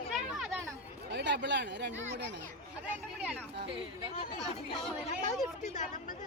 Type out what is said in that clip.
അതാണോ? അത് ഡബിളാണ്, രണ്ടും കൂടെയാണ്. അത് രണ്ടും കൂടിയാണോ?